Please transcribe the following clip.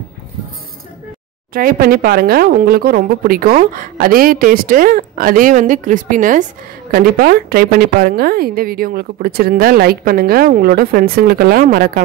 Try பண்ணி பாருங்கள், உங்களுக்கும் ரொம்ப பிடிக்கும். அதே டேஸ்ட்டு, அதே வந்து கிறிஸ்பினஸ். கண்டிப்பாக ட்ரை பண்ணி பாருங்கள். இந்த வீடியோ உங்களுக்கு பிடிச்சிருந்தா லைக் பண்ணுங்கள். உங்களோட ஃப்ரெண்ட்ஸுங்களுக்கெல்லாம் மறக்காம.